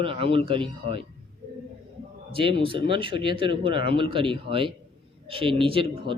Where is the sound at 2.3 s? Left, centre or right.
Centre.